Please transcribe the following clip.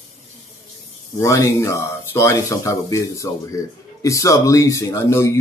running, starting some type of business over here, is subleasing. I know